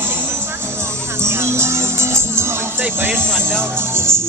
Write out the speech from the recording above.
Say, but it's my daughter.